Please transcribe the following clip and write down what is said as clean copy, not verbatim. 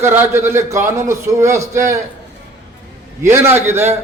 ರಾಜ್ಯದಲ್ಲಿ ಕಾನೂನು ಸುವ್ಯವಸ್ಥೆ ಏನಾಗಿದೆ?